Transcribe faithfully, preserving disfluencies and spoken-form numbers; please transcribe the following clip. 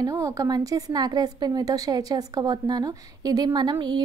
నేను ఒక మంచి స్నాక్ రెసిపీని మీతో షేర్ చేసుకోబోతున్నాను. ఇది మనం ఈ